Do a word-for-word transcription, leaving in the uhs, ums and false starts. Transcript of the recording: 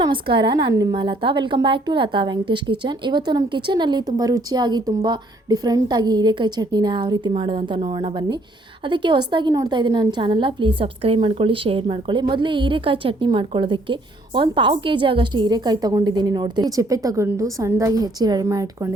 ನಮಸ್ಕಾರ, ನಾನು ನಿಮ್ಮ Lata. Welcome back to Latha Venkatesh Kitchen. ಇವತ್ತು ನಮ್ಮ ಕಿಚನಲ್ಲಿ ತುಂಬ ರುಚಿಯಾಗಿ, ತುಂಬ ಡಿಫ್ರೆಂಟಾಗಿ ಹೀರೆಕಾಯಿ ಚಟ್ನಿನ ಯಾವ ರೀತಿ ಮಾಡೋದು ಅಂತ ನೋಡೋಣ ಬನ್ನಿ. ಅದಕ್ಕೆ ಹೊಸದಾಗಿ ನೋಡ್ತಾ ಇದ್ದೀನಿ ನನ್ನ ಚಾನಲ್ನ, ಪ್ಲೀಸ್ ಸಬ್ಸ್ಕ್ರೈಬ್ ಮಾಡ್ಕೊಳ್ಳಿ, ಶೇರ್ ಮಾಡ್ಕೊಳ್ಳಿ. ಮೊದಲೇ ಹೀರೆಕಾಯಿ ಚಟ್ನಿ ಮಾಡ್ಕೊಳ್ಳೋದಕ್ಕೆ ಒಂದು ಪಾವು ಕೆ ಜಿ ಆಗಷ್ಟು ಹೀರೆಕಾಯಿ ತೊಗೊಂಡಿದ್ದೀನಿ. ನೋಡ್ತೀನಿ, ಸಿಪ್ಪೆ ತಗೊಂಡು ಸಣ್ಣದಾಗಿ ಹೆಚ್ಚಿ ರೆಡಿ ಮಾಡಿ ಇಟ್ಕೊಂಡಿದ್ದೀನಿ.